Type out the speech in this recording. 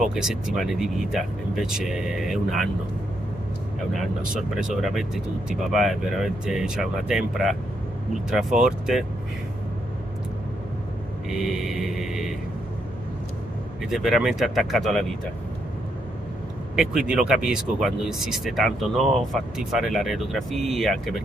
Poche settimane di vita, invece è un anno, ha sorpreso veramente tutti. Papà è veramente, ha una tempra ultra forte ed è veramente attaccato alla vita. E quindi lo capisco quando insiste tanto, no, fatti fare la radiografia, anche perché